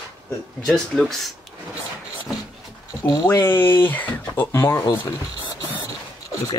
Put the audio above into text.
It just looks way more open. Look at